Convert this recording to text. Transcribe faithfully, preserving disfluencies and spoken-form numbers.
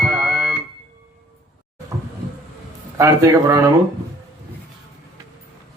Karthika Puranamu.